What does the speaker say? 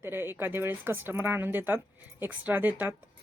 तर एखाद्या वेळेस कस्टमर आणून देतात, एक्स्ट्रा देतात.